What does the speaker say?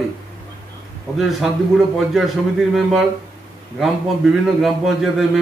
অথচ শান্তিপুরে পঞ্চায়েত সমিতির মেম্বার, বিভিন্ন গ্রাম পঞ্চায়েতের।